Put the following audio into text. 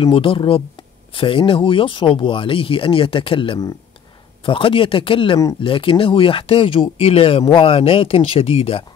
المدرب فإنه يصعب عليه أن يتكلم، فقد يتكلم لكنه يحتاج إلى معاناة شديدة.